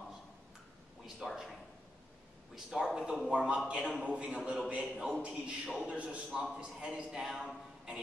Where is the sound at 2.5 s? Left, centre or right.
Centre.